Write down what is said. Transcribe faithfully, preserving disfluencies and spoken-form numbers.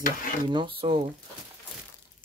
You know, so.